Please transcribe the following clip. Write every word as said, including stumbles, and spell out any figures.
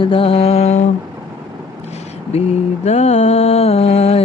দাও বিদায়।